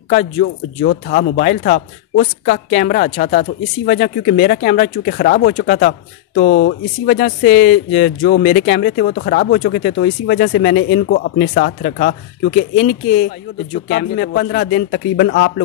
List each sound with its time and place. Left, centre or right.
0.1 s speech: left
13.8 s speech: left